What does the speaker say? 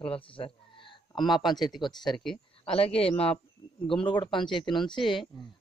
వలస సార్ మా పంచాయతీకి వచ్చేసరికి. అలాగే మా గుమ్మడిగూడ పంచాయతీ నుంచి.